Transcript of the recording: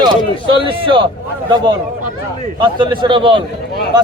4000 double, 4500 double.